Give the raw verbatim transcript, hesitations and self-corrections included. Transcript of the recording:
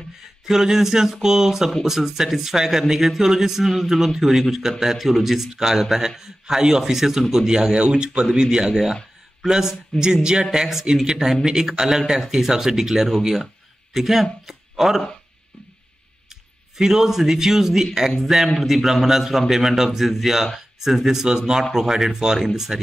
Theologians को satisfy करने के लिए, थियोलॉजियंस जो लोग थ्योरी कुछ करता है थियोलॉजिस्ट कहा जाता है, हाई ऑफिसर्स उनको दिया गया, उच्च पदवी दिया गया। प्लस जिजिया टैक्स इनके टाइम में एक अलग टैक्स के हिसाब से डिक्लेयर हो गया, ठीक है। और Firoz refused the exempt the Brahmanas from payment of jizya since this was not provided for in the Sharia.